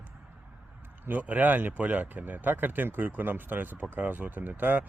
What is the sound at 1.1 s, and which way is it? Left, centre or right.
Speech, right.